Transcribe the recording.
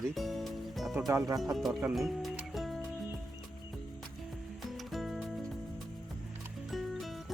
দিই, এত ডাল রাখার দরকার নেই।